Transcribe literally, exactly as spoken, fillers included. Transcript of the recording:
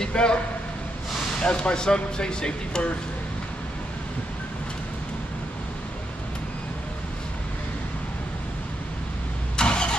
Seatbelt. As my son would say, safety first.